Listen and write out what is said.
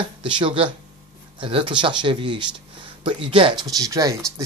The sugar and a little sachet of yeast. But you get, which is great,